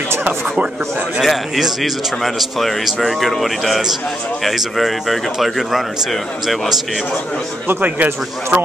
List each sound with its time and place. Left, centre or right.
1.2 s a man's voice: centre
7.6 s a man's voice: right